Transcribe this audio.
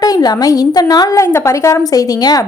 இல்லாம இந்த நாள்ல இந்த பரிகாரம் செய்தீங்க.